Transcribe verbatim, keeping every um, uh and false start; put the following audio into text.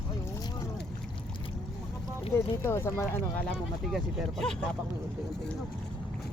Ay, oo nga no. Hindi, dito, sa ma- ano, kala mo matigas eh, pero pag tapak mo, unti-unti.